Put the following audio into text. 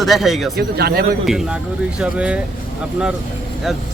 দেখাই গেছে। নাগরিক হিসাবে আপনার।